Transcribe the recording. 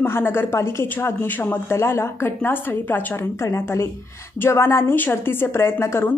महानगरपालिकेच्या अग्निशामक दलाला घटनास्थळी पाचारण करण्यात आले. जवानांनी शर्थीचे प्रयत्न करून.